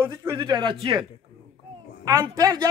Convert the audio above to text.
Constituency to en achiel. And tell.